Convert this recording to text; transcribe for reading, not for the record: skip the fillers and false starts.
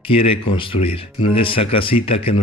quiere construir. Esa casita que nos